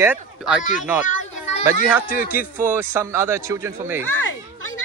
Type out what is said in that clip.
Get? I give not. But you have to give for some other children for me.